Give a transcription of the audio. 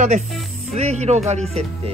です。末広がり設定。